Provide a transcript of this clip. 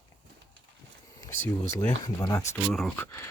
Всі вузли 12-го року.